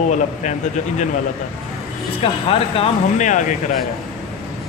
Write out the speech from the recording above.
वाला फ़ैन था जो इंजन वाला था। इसका हर काम हमने आगे कराया।